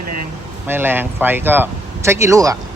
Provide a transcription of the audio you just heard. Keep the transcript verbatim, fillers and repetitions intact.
แรง ไม่แรงไฟก็ใช้กี่ลูกอ่ะ